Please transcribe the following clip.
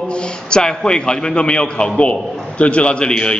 在会考这边都没有考过，就到这里而已。